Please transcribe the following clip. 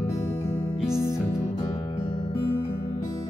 있어도.